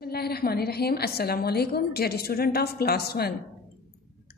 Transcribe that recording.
Bismillahirrahmanirrahim. Assalamu alaikum, dear student of class 1.